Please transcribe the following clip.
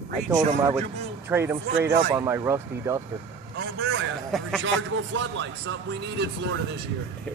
I told him I would trade him straight up on my rusty duster. Oh boy, a rechargeable floodlight, something we need in Florida this year.